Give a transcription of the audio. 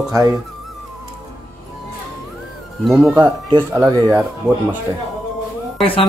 खाई। मोमो का टेस्ट अलग है यार, बहुत मस्त है।